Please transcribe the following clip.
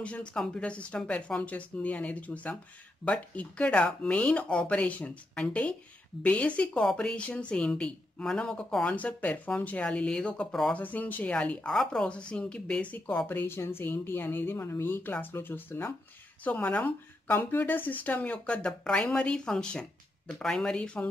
Functions computer system perform చేస్తుంది అనేది చూసాం. బట్ ఇక్కడ మెయిన్ ఆపరేషన్స్ అంటే బేసిక్ ఆపరేషన్స్ ఏంటి, మనం ఒక కాన్సెప్ట్ పెర్ఫామ్ చేయాలి లేదు ఒక ప్రాసెసింగ్ చేయాలి, ఆ ప్రాసెసింగ్కి బేసిక్ ఆపరేషన్స్ ఏంటి అనేది మనం ఈ క్లాస్లో చూస్తున్నాం. సో మనం కంప్యూటర్ సిస్టమ్ యొక్క the primary function.